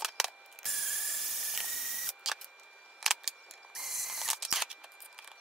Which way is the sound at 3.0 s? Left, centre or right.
Centre.